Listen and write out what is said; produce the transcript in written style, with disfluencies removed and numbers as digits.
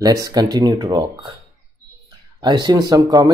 Let's continue to rock. I've seen some comments.